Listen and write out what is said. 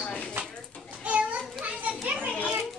It looks kind of different here.